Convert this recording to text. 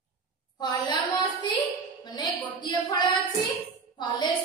ଫଲମ ଅସ୍ତି ମାନେ ଗୋଟିଏ ଫଳ ଅଛି। ଫଲେ।